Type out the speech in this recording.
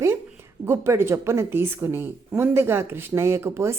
గుప్పెడు చొప్పున తీసుకుని ముందుగా కృష్ణయ్యకు పోసి.